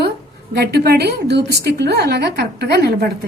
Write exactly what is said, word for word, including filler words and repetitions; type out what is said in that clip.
గట్టిపడి ధూపు స్టిక్లు అలాగా కరెక్ట్గా నిలబడతాయి.